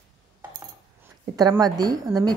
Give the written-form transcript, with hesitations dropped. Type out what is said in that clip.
ഇത്ര മതി. ഒന്ന്.